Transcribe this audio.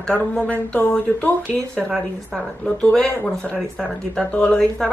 Un momento YouTube y cerrar Instagram. Lo tuve, bueno, cerrar Instagram, quitar todo lo de Instagram.